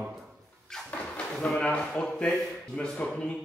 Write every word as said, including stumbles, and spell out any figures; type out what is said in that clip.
To znamená, od teď jsme schopni.